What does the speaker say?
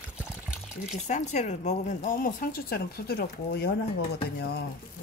이렇게 쌈채로 먹으면 너무 상추처럼 부드럽고 연한 거거든요.